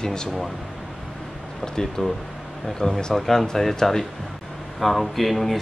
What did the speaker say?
Sini semua. Seperti itu. Ya, kalau misalkan saya cari karaoke Indonesia.